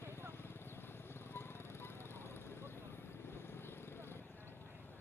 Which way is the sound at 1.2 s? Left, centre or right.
Left.